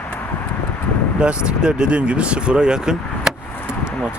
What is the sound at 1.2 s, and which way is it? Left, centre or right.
Speech, centre.